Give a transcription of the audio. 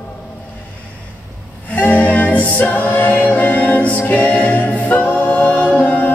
And silence can fall.